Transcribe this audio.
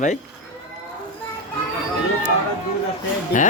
ভাই? হ্যাঁ।